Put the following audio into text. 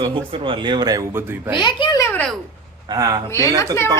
શું કરવા લેવરાયું બધું ભાઈ? મેં ક્યાં લેવરાયું? હા. પેલા તો મેં નથી.